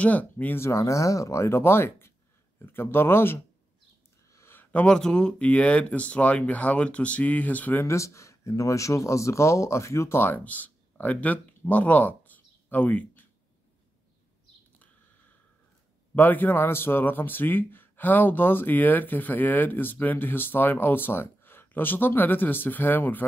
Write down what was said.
Means معناها ride a bike، يركب دراجة. Number 2، إياد is trying بيحاول to see his friends إن هو يشوف أصدقائه a few times عدة مرات a week. بعد كده معانا السؤال رقم 3، How does إياد، كيف إياد spend his time outside؟ لو شطبنا أداة الاستفهام والفعل.